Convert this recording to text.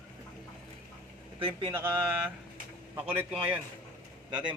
Ito yung pinaka makulit ko ngayon. Dati.